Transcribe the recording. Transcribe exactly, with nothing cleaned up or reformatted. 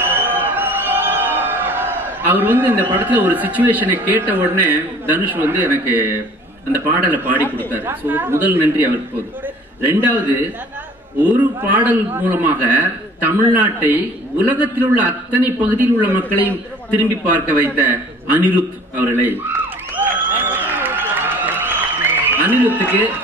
அவர் வந்து இந்த படத்துல ஒரு சுச்சுவேஷனை கேட்ட உடனே தனுஷ் வந்து எனக்கு அந்த பாடலை பாடி கொடுத்தாரு. ஸோ முதல் நன்றி அவருக்கு போதும். ரெண்டாவது, ஒரு பாடல் மூலமாக தமிழ்நாட்டை உலகத்தில் உள்ள அத்தனை பகுதியில் உள்ள மக்களையும் திரும்பி பார்க்க வைத்த அனிருத் அவர்களை, அனிருத்துக்கு.